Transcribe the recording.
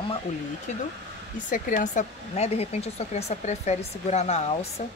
O líquido. E se a criança, né, de repente a sua criança prefere segurar na alça.